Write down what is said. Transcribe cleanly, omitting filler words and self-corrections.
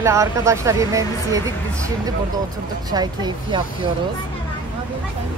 Arkadaşlar, yemeğimizi yedik. Biz şimdi burada oturduk, çay keyfi yapıyoruz.